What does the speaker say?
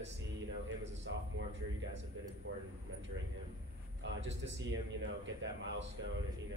To see, him as a sophomore, I'm sure you guys have been important mentoring him. Just to see him, get that milestone and,